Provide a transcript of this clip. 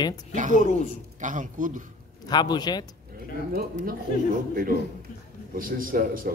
Rigoroso. Carrancudo. Rabugento. Não, não, pero você.